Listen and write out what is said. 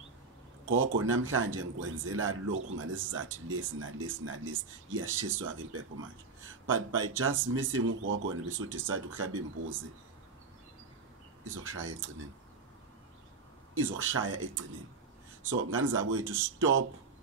Gogo, namhlanje ngikwenzela lokhu ngalesizathu lesi nalesi nalesi. Iyashiswa ke impepho manje. But by just missing ugogo wena bese udecide ukuhlaba imbuzi, izokushaya egcineni, izokushaya egcineni. So ngani zakwethu, stop.